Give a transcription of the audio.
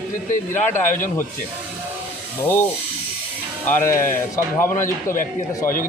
নেতৃত্বে বিরাট আয়োজন হচ্ছে, বহু আর সদ্ভাবনাযুক্ত ব্যক্তি এতে সহযোগিতা।